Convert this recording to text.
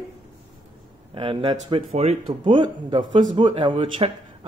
And let's wait for it to boot, the first boot, and we'll check